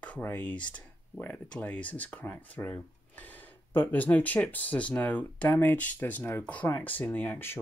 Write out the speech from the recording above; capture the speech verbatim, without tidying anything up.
crazed where the glaze has cracked through. But there's no chips, there's no damage, there's no cracks in the actual